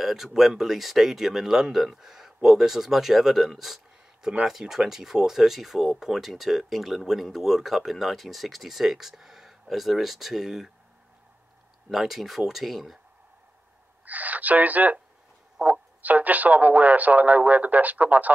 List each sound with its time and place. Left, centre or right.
0.0 s speech: centre
11.9 s speech: centre
14.0 s speech: right